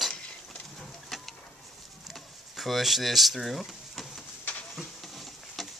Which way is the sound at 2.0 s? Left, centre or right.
Centre.